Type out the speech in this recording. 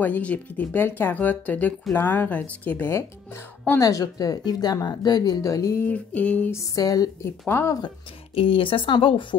Voyez que j'ai pris des belles carottes de couleur du Québec. On ajoute évidemment de l'huile d'olive et sel et poivre et ça s'en va au four.